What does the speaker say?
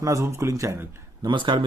Homeschooling channel. નમસ્કાર.